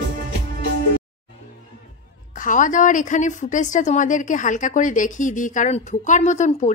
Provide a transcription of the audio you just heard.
খাওয়া দাওয়ার এখানে ফুটেজটা তোমাদেরকে হালকা করে দেখিয়ে দিই, কারণ ঢোকার মতন।